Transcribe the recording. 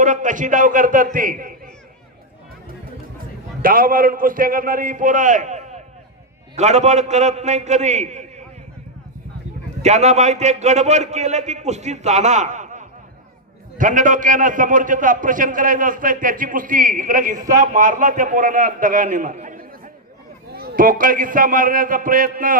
पोरं कशी डाव करतात ती. डाव मारून कुस्त्या करणारी ही पोरं आहे. गडबड करत नाही कधी. त्यांना माहिती आहे, गडबड केलं की कुस्ती जाणार. थंड डोक्यानं समोरच्याचं ऑपरेशन करायचं असतंय, त्याची कुस्ती. इकडे हिस्सा मारला त्या पोरांना दगाने, पोकळ किस्सा मारण्याचा प्रयत्न.